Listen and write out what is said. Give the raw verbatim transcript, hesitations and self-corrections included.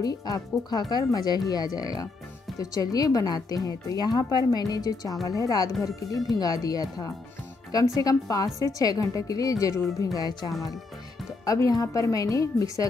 आपको खाकर मज़ा ही आ जाएगा। तो चलिए बनाते हैं। तो यहाँ पर मैंने जो चावल है रात भर के लिए भिंगा दिया था, कम से कम पाँच से छः घंटे के लिए ज़रूर भिंगाए चावल। तो अब यहाँ पर मैंने मिक्सर।